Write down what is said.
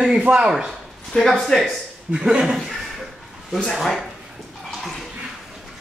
Picking flowers. Pick up sticks. Was that right?